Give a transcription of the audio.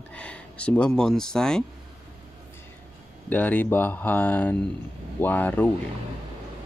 Sebuah bonsai dari bahan waru ya.